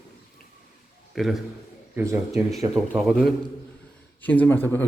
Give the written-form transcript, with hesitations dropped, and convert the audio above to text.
Belə gözəl, geniş yataq otağıdır. İkinci mərtəbə.